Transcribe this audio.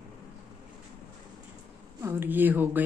और ये हो गए।